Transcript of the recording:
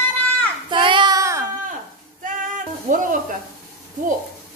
저요. 짠! 뭐라고 할까? 구호.